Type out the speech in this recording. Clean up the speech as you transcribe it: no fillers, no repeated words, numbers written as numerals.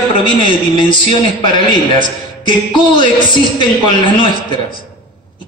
Proviene de dimensiones paralelas que coexisten con las nuestras. Y